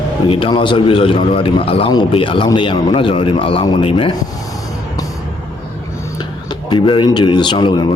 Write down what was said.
Okay, download ဆွဲပြီးဆိုတော့ကျွန်တော်တို့ကဒီမှာ allow ကိုပေး allow နေရမှာပေါ့နော်ကျွန်တော်တို့ဒီမှာ allow ကိုနေမယ်။ Preparing to install လုပ်နေပေါ့။